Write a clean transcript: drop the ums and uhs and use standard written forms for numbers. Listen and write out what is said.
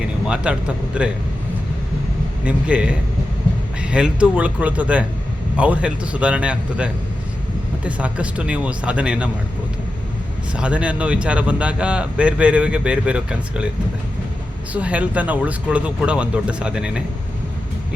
ನೀವು ಮಾತಾಡ್ತಾ ಹೋದರೆ ನಿಮಗೆ ಹೆಲ್ತು ಉಳ್ಕೊಳ್ತದೆ, ಅವ್ರ ಹೆಲ್ತು ಸುಧಾರಣೆ ಆಗ್ತದೆ, ಮತ್ತು ಸಾಕಷ್ಟು ನೀವು ಸಾಧನೆಯನ್ನು ಮಾಡ್ಬೋದು. ಸಾಧನೆ ಅನ್ನೋ ವಿಚಾರ ಬಂದಾಗ ಬೇರೆ ಬೇರೆಯವರಿಗೆ ಬೇರೆ ಬೇರೆ ಕನಸುಗಳಿರ್ತದೆ. ಸೊ ಹೆಲ್ತನ್ನು ಉಳಿಸ್ಕೊಳ್ಳೋದು ಕೂಡ ಒಂದು ದೊಡ್ಡ ಸಾಧನೆಯೇ.